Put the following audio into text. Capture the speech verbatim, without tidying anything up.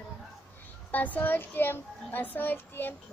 Pasó el tiempo, pasó el tiempo.